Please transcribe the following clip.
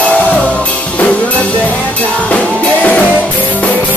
You can let your head down, yeah.